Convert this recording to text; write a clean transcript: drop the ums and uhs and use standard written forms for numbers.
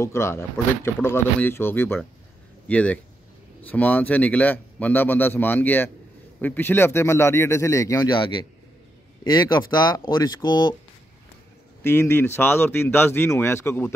करा रहा है। पर चपड़ों का तो मुझे शौक ही बड़ा। ये देख, सामान से निकला है बंदा, बंदा सामान गया है। वही पिछले हफ्ते मैं लारी अड्डे से लेके आऊँ जाके, एक हफ्ता और इसको 3 दिन, 7 और 3 10 दिन हुए हैं इसको कबूतर।